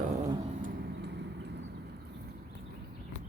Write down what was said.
Oo.